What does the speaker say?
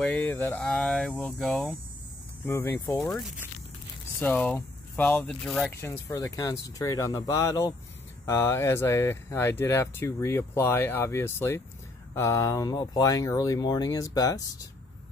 Way that I will go moving forward. So follow the directions for the concentrate on the bottle. As I did have to reapply, obviously. Applying early morning is best.